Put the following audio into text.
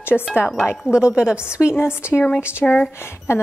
Just that like little bit of sweetness to your mixture, and